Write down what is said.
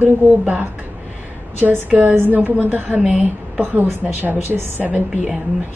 Gonna go back just cause nung pumunta kami, pa-close na siya, which is 7 p.m.